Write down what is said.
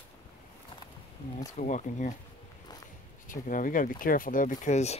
Let's go walk in here. Let's check it out. We gotta be careful though, because